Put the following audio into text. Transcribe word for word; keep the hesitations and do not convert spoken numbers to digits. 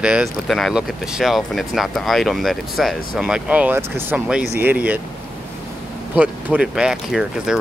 Is, but then I look at the shelf and it's not the item that it says. So I'm like, oh, that's because some lazy idiot put put it back here because there.